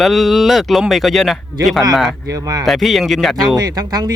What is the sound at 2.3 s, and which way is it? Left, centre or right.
Speech, right.